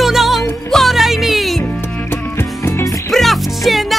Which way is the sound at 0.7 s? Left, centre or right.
Centre.